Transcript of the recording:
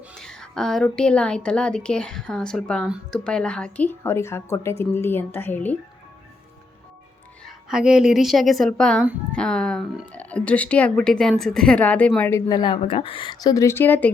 ರೊಟ್ಟಿ ಎಲ್ಲ ಆಯ್ತಲ್ಲ, ಅದಕ್ಕೆ ಸ್ವಲ್ಪ ತುಪ್ಪ ಎಲ್ಲ ಹಾಕಿ ಅವ್ರಿಗೆ ಹಾಕಿಕೊಟ್ಟೆ ತಿನ್ನಲಿ ಅಂತ ಹೇಳಿ. ಹಾಗೆ ಲಿರೀಶಾಗೆ ಸ್ವಲ್ಪ ದೃಷ್ಟಿ ಆಗಿಬಿಟ್ಟಿದೆ ಅನಿಸುತ್ತೆ, ರಾಧೆ ಮಾಡಿದ್ನಲ್ಲ ಆವಾಗ. ಸೊ ದೃಷ್ಟಿ ಎಲ್ಲ.